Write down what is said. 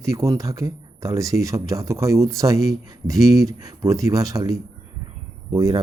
ত্রিকোণ থাকে তাহলে সেই সব জাতক হয় উৎসাহী, ধীর, প্রতিভাশালী ও এরা।